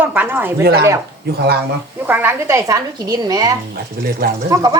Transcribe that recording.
ความฝันเฮาให้เพิ่นไปแล้ว อยู่ข้างล่างเนาะ อยู่ข้างหลังอยู่ใต้ศาลอยู่ขี้ดินแหม อาจจะเป็นเลขล่างเด้อ เฮาก็ว่